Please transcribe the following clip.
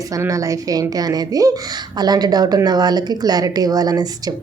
నా లైఫ్ ఏంటి అనేది. అలాంటి డౌట్ ఉన్న వాళ్ళకి క్లారిటీ ఇవ్వాలనేసి.